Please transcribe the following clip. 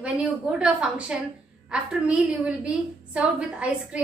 When you go to a function, after meal you will be served with ice cream.